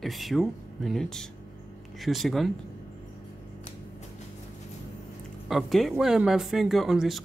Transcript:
A few minutes, few seconds. Okay, where my finger on the